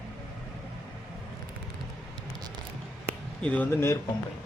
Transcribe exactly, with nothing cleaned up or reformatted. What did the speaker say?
இது வந்து நீர் பம்பை.